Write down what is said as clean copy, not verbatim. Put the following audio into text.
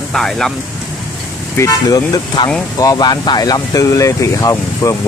Tại Vịt nướng Đức Thắng có bán tại 54 Lê Thị Hồng, phường.